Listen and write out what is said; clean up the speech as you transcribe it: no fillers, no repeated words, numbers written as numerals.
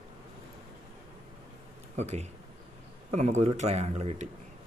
Okay, അപ്പോൾ നമുക്കൊരു triangle കിട്ടി.